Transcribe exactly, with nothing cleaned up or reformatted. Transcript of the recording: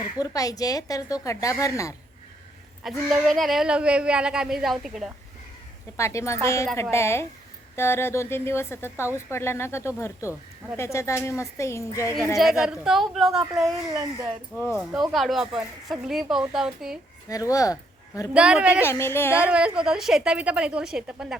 भरपूर पाहिजे तर तो खड्डा भरणार. अजून लव्वे नाही आले, लव्वे आला का आम्ही जाऊ तिकडं. ते पाठीमागे पाठी खड्डा आहे, तर दोन तीन दिवस सतत पाऊस पडला ना का तो भरतो, मग त्याच्यात आम्ही मस्त एन्जॉय करायला एन्जॉय करतो. तो ब्लॉग आपला येईल नंतर. हो. तो काढू आपण सगळी पावतावती. सर्व भरपूर मोठी दरवेळेस फॅमिली आहे. दरवेळेस पोहतो. शेता बिता पण आहे, तुम्हाला शेता पण.